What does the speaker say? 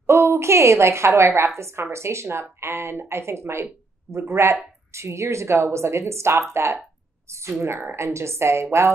okay, like, how do I wrap this conversation up? And I think my regret 2 years ago was I didn't stop that sooner and just say, well,